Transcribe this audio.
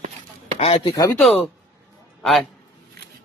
আয়, তুই খাবি তো? আয়।